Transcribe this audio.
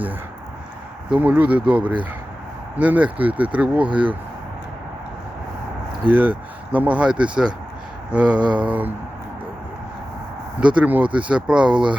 Тому, люди добрі, не нехтуйте тривогою і намагайтеся дотримуватися правила.